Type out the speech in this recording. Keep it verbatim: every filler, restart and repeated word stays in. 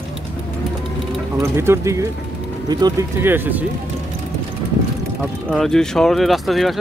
আমরা ভিতর দিকে ভিতর দিক থেকে এসেছি। আপনারা যদি শহরের রাস্তা থেকে আসেন।